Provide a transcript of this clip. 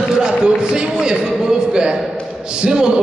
Turatu przyjmuje futbolówkę Szymon.